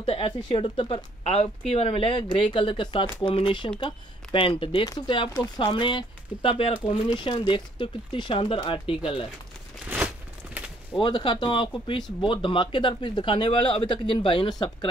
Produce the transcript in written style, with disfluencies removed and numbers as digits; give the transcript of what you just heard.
तो ऐसी शेड होता है, पर आपकी बार मिलेगा ग्रे कलर के साथ कॉम्बिनेशन का पैंट। देख सकते हो आपको सामने है कितना प्यारा कॉम्बिनेशन, देख सकते हो कितनी शानदार आर्टिकल है। और दिखाता हूँ आपको पीस, बहुत धमाकेदार पीस दिखाने वाला हूँ। अभी तक जिन भाइयों ने सब्सक्राइब